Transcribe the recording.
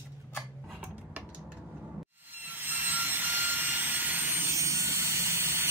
(no speech)